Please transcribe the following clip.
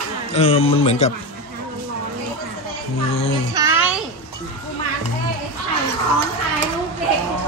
เออมันเหมือนกับ ใช่ กุมารไข่ท้องชายลูกเด็ก